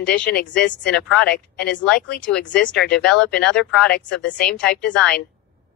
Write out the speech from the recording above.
Condition exists in a product, and is likely to exist or develop in other products of the same type design.